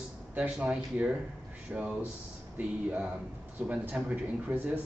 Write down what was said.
Dashed line here shows the so when the temperature increases,